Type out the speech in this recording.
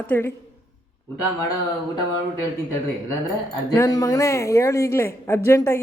ಹೇಳಿ. ಊಟ ಮಾಡ್ಬಿಟ್ಟು ಹೇಳ್ತೀನಿ ತಡ್ರಿ, ಇಲ್ಲಾಂದ್ರೆ ಅರ್ಜೆಂಟ್. ನನ್ನ ಮಗನೇ, ಹೇಳು ಈಗಲೇ ಅರ್ಜೆಂಟಾಗಿ.